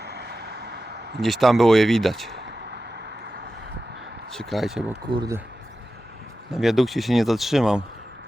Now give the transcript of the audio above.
Gdzieś tam było je widać. Czekajcie, bo kurde. Na wiadukcie się nie zatrzymam.